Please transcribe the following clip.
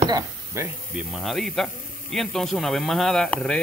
Acá, ¿ves? Bien majadita. Y entonces una vez majada,